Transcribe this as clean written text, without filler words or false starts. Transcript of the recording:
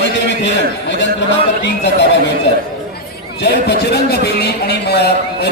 देवी धरण मैदान क्रमांक 3 चा ताबा घ्यायचा आहे. जय बजरंग बेली आणि.